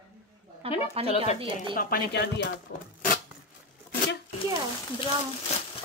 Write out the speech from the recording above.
है ना? चलो करते हैं। पापा ने क्या दिया आपको? ठीक है, क्या ड्रम।